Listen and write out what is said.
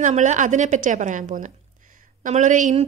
നമ്മൾ അതിനെപ്പറ്റിയാണ് പറയാൻ പോകുന്നത്. നമ്മളൊരു.